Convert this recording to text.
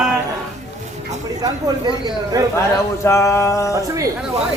அப்படித்தான் போல் தெரிகிறது. உஷா. லட்சுமி.